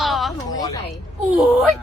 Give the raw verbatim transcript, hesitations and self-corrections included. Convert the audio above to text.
หนูไม่ได้ใส่ โอ้ย